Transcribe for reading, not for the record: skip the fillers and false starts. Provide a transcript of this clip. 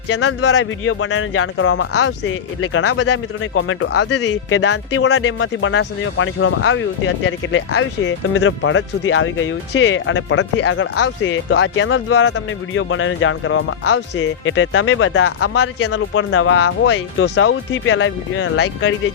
Channel દ્વારા video બનાવીને જાણ કરવામાં આવશે. એટલે ઘણા બધા મિત્રોની કોમેન્ટો આવતી હતી કે દાંતીવાડા ડેમમાંથી બનાસ નદીમાં પાણી છોડવામાં આવ્યું તે અત્યારે કેટલે આવ્યું છે? તો મિત્રો, ભડત સુધી આવી ગયું છે અને ભડતથી આગળ આવશે તો આ ચેનલ દ્વારા તમને વિડીયો બનાવીને જાણ કરવામાં આવશે. એટલે તમે બધા અમારી ચેનલ ઉપર નવા હોય તો સૌથી પહેલા વિડીયોને લાઈક કરી દેજો.